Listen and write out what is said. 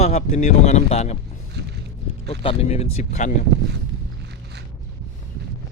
ครับที่นี่โรงงานน้ำตาลครับ รถตัดนี่มีเป็น10คันครับ